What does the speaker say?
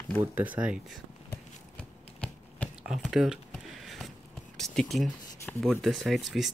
both the sides. After sticking both the sides, we